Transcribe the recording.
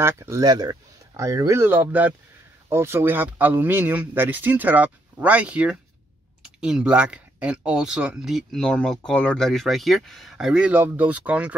Leather. I really love that. Also, we have aluminum that is tinted up right here in black, and also the normal color that is right here. I really love those contrasts.